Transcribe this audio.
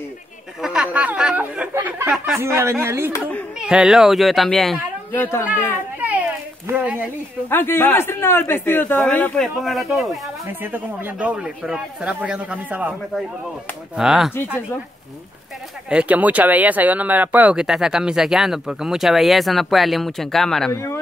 Sí, ya venía listo. Hello, yo también. Yo también. Yo ya venía listo. Aunque yo no estrenaba el vestido todavía. Póngala pues, póngala todos. Me siento como bien doble, pero será porque ando camisa abajo. Póngame ahí, por favor. Ah. Chiches, ¿no? Es que mucha belleza, yo no me la puedo quitar esa camisa que ando, porque mucha belleza no puede salir mucho en cámara.